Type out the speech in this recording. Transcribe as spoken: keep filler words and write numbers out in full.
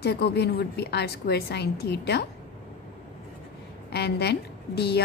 Jacobian would be r square sine theta, and then dr.